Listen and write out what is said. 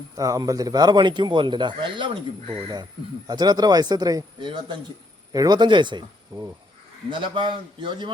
ആ, അമ്പലത്തിൽ വേറെ പണിക്കും പോകലുണ്ടല്ലേ? എല്ലാ പണിക്കും. പോലേ. അച്ഛൻ എത്ര വയസ്സ് എത്രയായി? 75. 75 വയസ്സായി. ഓ. ഇന്നലെ ഇപ്പൊ യോജി.